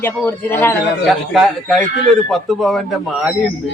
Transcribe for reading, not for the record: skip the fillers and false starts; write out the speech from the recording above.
കഴുത്തിലൊരു 10 പവന്റെ മാലയുണ്ട്.